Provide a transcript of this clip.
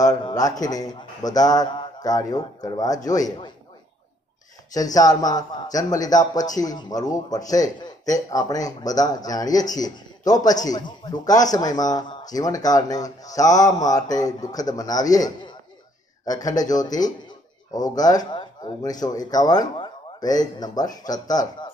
રાખીને બધા કાર્યો કરવા જોઈએ. સંસારમાં જન્મ લીધા પછી મરવું પડશે તે આપણે બધા જાણીએ છીએ, તો પછી ટૂંકા સમયમાં જીવનકાળને શા માટે દુઃખદ બનાવીએ? અખંડ જ્યોતિ, August 1951, page number 17.